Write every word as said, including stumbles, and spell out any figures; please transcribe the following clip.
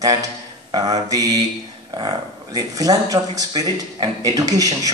That uh, the, uh, the philanthropic spirit and education should.